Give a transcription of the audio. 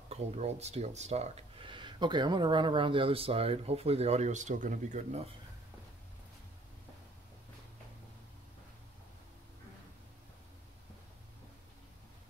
Cold rolled steel stock. Okay, I'm going to run around the other side. Hopefully the audio is still going to be good enough.